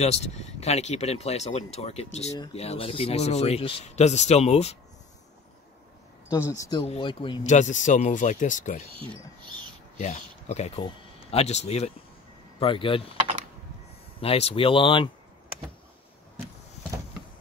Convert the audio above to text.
Just kind of keep it in place. I wouldn't torque it. Just, yeah, let it be nice and free. Does it still move? Does it still like what you mean? Does it still move like this? Good. Yeah. Yeah. Okay, cool. I'd just leave it. Probably good. Nice wheel on.